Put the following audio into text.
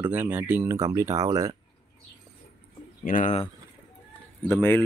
இருக்கேன். மேட்டிங் இன்னும் கம்ப்ளீட் ஆகலை. ஏன்னா இந்த மேல்.